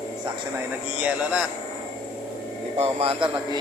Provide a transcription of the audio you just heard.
Suction na, nag-yellow na. Hindi pa umaandar, nag.